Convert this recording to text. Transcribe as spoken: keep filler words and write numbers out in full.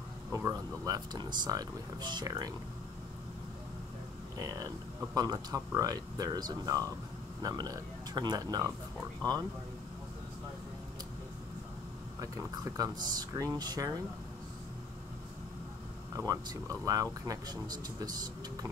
Over on the left and the side we have sharing. And up on the top right there is a knob, and I'm gonna turn that knob for on. I can click on screen sharing. I want to allow connections to this to